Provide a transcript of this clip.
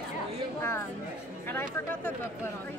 And I forgot the booklet on.